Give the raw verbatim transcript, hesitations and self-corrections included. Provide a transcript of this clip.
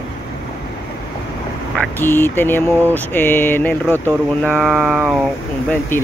Aquí tenemos en el rotor una, un ventilador.